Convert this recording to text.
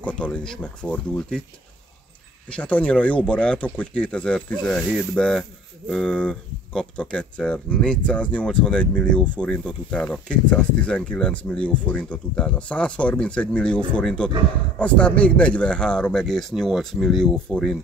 Katalin is megfordult itt. És hát annyira jó barátok, hogy 2017-ben kaptak egyszer 481 millió forintot, utána 219 millió forintot, utána 131 millió forintot, aztán még 43,8 millió forint.